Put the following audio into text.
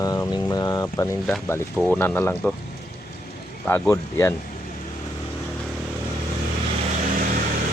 Aming mga paninda, balik puhunan na lang to. Pagod, yan.